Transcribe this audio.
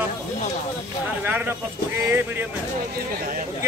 ನಾನು వేడన ఒకే మీడియం.